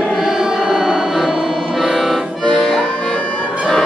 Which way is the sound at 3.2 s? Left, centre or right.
Left.